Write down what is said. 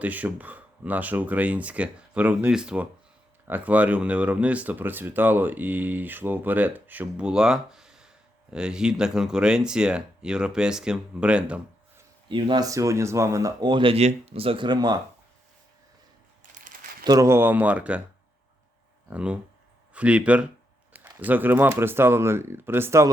Щоб наше українське виробництво, акваріумне виробництво процвітало і йшло вперед, щоб була гідна конкуренція європейським брендам. І в нас сьогодні з вами на огляді, зокрема, торгова марка, а ну, Фліпер. Зокрема, представлена.